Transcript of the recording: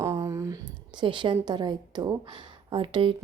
Session ಥರ ಇತ್ತು.